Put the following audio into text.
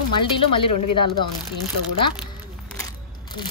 మల్టీలో మళ్ళీ రెండు విధాలుగా ఉంది దీంట్లో కూడా.